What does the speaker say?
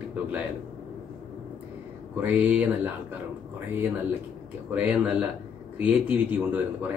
ടിക്ടോക്കിലായാലും കുറേ നല്ല ആൾക്കാരുണ്ട്, കുറേ നല്ല ക്രിയേറ്റിവിറ്റി കൊണ്ടുവരുന്ന കുറേ.